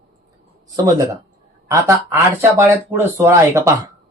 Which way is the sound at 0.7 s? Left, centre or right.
Centre.